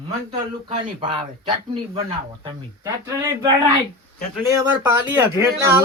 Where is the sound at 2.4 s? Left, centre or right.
Centre.